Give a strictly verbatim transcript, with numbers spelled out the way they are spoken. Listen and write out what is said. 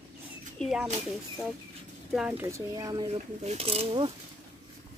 यी आमाको सब प्लान्टहरू चाहिँ आमाले रोप्नु भएको हो।